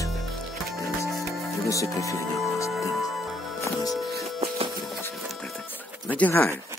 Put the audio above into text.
Дивись, дивись, яка фігня класна. Дивись. Дивись. Дивись, так. Надягай.